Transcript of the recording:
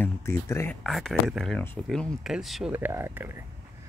23 acres de terreno. Eso tiene un tercio de acre.